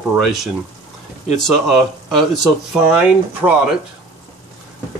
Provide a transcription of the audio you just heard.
Corporation. It's a fine product.